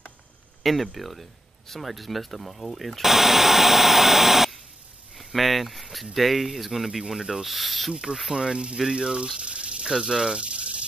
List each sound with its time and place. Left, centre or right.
0.7 s speech: centre
7.4 s speech: centre
7.9 s speech: right
9.4 s sizzle: right
9.8 s speech: right
10.4 s snake: right